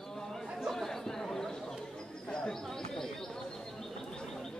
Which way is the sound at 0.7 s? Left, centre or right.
Centre.